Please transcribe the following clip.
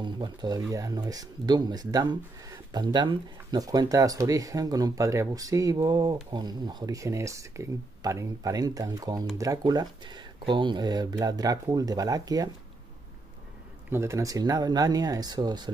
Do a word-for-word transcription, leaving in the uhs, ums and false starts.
Bueno, todavía no es Doom, es Dam. Van Damme nos cuenta su origen con un padre abusivo, con unos orígenes que emparentan con Drácula, con eh, Vlad Drácul de Valaquia, no de Transilvania, eso.